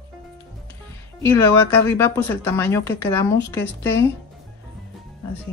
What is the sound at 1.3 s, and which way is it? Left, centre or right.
Speech, centre.